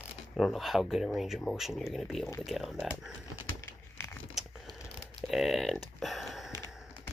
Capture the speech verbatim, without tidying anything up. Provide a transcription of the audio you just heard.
I don't know how good a range of motion you're gonna be able to get on that. And.